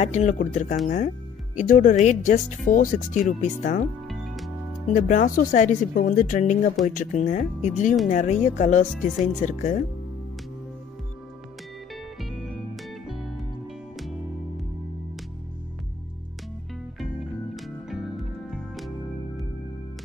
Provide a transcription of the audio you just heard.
பேட்டர்னில் கொடுத்துருக்காங்க. இதோட rate just 460 rupees தான். இந்த பிராசோ சாரீஸ் இப்போ வந்து ட்ரெண்டிங்காக போயிட்டுருக்குங்க. இதுலேயும் நிறைய கலர்ஸ் டிசைன்ஸ் இருக்குது.